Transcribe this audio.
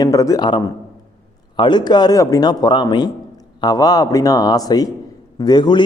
முயன்றது அறம். அழுக்காறு அப்படின்னா பொறாமை, அவா அப்படின்னா ஆசை, வெகுளி.